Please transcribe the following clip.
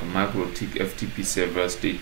MikroTik FTP server state.